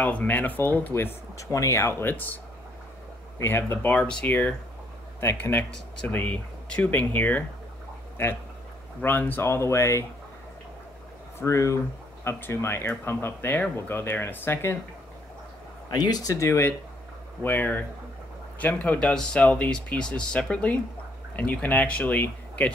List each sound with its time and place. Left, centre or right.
0.0 s speech: centre
1.5 s speech: left
3.4 s speech: left
4.0 s speech: centre
9.0 s speech: left
11.4 s speech: left
12.3 s speech: left
15.9 s speech: left
17.4 s speech: left